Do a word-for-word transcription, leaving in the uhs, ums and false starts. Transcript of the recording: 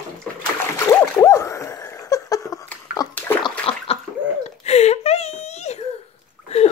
Ooh, ooh. Hey!